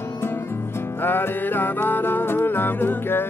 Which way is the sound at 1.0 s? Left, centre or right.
Left.